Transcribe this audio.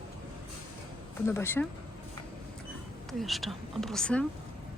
Podoba się? To jeszcze obrusy.